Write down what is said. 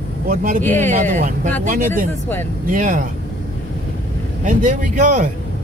Or it might have been another one, but one of them. This one. Yeah. And there we go.